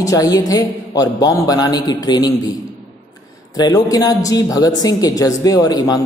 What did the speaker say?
चाहिए थे और बॉम्ब बनाने की ट्रेनिंग भी। त्रैलोक्यनाथ जी भगत सिंह के जज्बे और ईमानदारी।